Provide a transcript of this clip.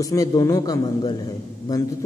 उसमें दोनों का मंगल है। बंधुत्व।